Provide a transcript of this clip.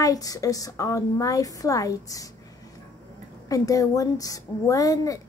Is on my flight. And then when.